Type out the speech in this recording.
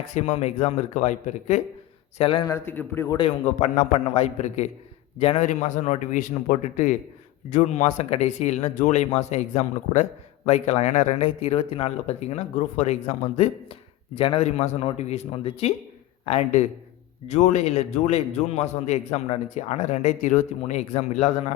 Maximum exam இருக்க வாய்ப்பு இருக்குது. சில நேரத்துக்கு இப்படி கூட இவங்க பண்ண வாய்ப்பு இருக்குது. ஜனவரி மாதம் நோட்டிஃபிகேஷன் போட்டுட்டு ஜூன் மாதம் கடைசி இல்லைன்னா ஜூலை மாதம் எக்ஸாம்னு கூட வைக்கலாம். ஏன்னா 2024இல் பார்த்தீங்கன்னா குரூப் 4 எக்ஸாம் வந்து ஜனவரி மாதம் நோட்டிஃபிகேஷன் வந்துச்சு. அண்டு ஜூன் மாதம் வந்து எக்ஸாம் நடந்துச்சு. ஆனால் 2023 எக்ஸாம் இல்லாதனால.